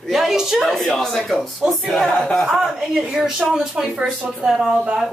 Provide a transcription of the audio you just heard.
Yeah, you should. That'll be awesome. How that goes. We'll see. And your show on the 21st, what's that all about?